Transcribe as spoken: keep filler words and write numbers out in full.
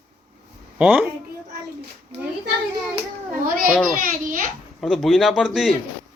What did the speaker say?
હો, બરાબર. તો ભૂઈ ના પડતી.